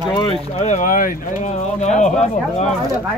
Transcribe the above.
Durch, alle rein, alle rein.